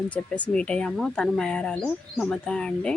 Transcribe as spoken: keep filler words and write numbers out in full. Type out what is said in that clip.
అని చెప్పేసి మీట్ అయ్యాము. తను మయారాలు మమత అండి.